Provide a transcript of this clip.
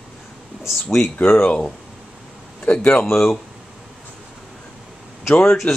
Sweet girl. Good girl, Moo. George is